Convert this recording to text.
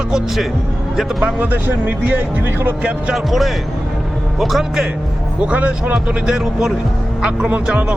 করছে যাতে বাংলাদেশের মিডিয়া এই জিনিসগুলো ক্যাপচার করে ওখানে সনাতনীদের উপর আক্রমণ চালানো।